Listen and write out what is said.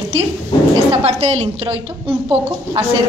Esta parte del introito un poco acerca.